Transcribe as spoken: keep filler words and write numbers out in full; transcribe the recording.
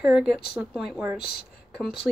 Hair gets to the point where it's completely